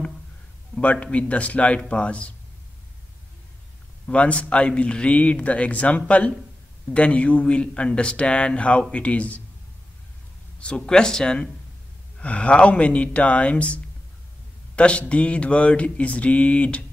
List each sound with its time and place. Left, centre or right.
0.7 s speech: left
4.1 s speech: left
10.6 s speech: centre
12.2 s speech: left
14.8 s speech: left